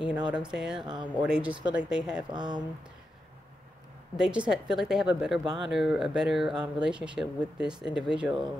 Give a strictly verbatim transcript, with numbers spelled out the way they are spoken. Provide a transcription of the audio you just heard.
You know what I'm saying? Um, or they just feel like they have, um, they just have, feel like they have a better bond or a better, um, relationship with this individual.